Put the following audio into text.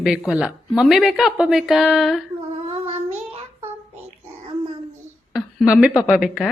ಬೇಕು ಅಲ್ಲ, ಮಮ್ಮಿ ಬೇಕಾ ಅಪ್ಪ ಬೇಕಾ? ಮಮ್ಮಿ ಅಪ್ಪ ಬೇಕಾ? ಮಮ್ಮಿ. ಮಮ್ಮಿ ಪಾಪ ಬೇಕಾ?